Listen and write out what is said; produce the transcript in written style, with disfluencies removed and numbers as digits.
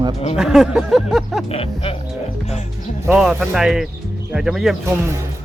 ครับ ก็ท่านใดอยากจะมาเยี่ยมชม